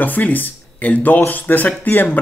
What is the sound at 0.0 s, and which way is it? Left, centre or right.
Speech, left.